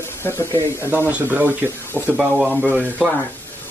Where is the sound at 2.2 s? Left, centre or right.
Centre.